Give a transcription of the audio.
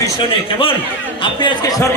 পিছনে, কেমন? আপনি আজকে সর্ব।